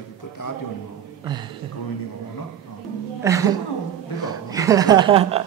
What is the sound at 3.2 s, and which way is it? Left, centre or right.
Speech, centre.